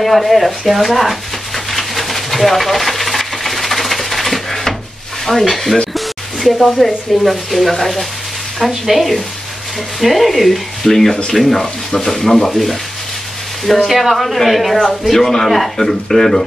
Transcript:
Jag redo? Ska jag vara så här? Ja, fast. Oj. Ska jag ta så slinga för slinga kanske? Kanske det är du. Nu är det du. Slinga för slinga. Vänta, man bara tiden. Nu ska jag vara andra vägen. Jona, är du redo?